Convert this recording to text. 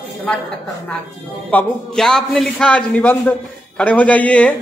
इतना खतरनाक चीज है। बाबू, क्या आपने लिखा आज निबंध? खड़े हो जाइए।